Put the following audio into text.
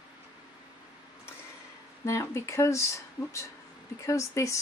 Now because this